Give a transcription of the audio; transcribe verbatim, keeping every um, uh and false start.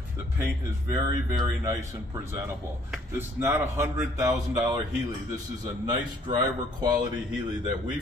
The paint is very, very nice and presentable. This is not a hundred thousand dollar Healey. This is a nice driver quality Healey that we